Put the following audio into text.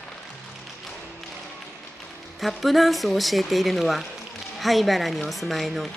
タップダンスを教えているのは、灰原にお住まいの。